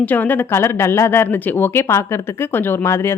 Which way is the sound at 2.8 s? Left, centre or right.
Left.